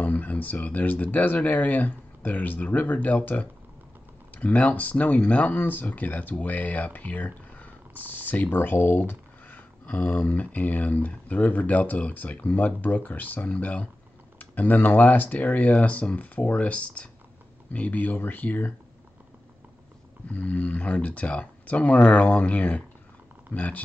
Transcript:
And so there's the desert area. There's the river delta. Mount Snowy Mountains. Okay, that's way up here. Saberhold. And the river delta looks like Mudbrook or Sunbell. And then the last area, some forest, maybe over here. Hard to tell. Somewhere along here.